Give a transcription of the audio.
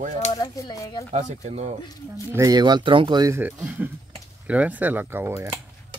Ahora sí le llega al tronco. Hace que no. Le llegó al tronco, dice. Quiero ver, se lo acabó ya.